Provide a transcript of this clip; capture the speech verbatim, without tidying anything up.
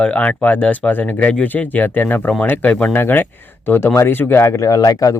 આઠ પાસ, દસ પાસ અને ગ્રેજ્યુએટ છે, જે અત્યારના પ્રમાણે કંઈ પણ ના ગણાય. તો તમારી શું કે આ લાયકાત.